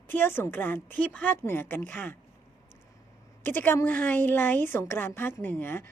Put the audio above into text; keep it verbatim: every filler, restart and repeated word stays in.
เที่ยวสงกรานต์ที่ภาคเหนือกันค่ะ กิจกรรมไฮไลท์สงกรานต์ภาคเหนือ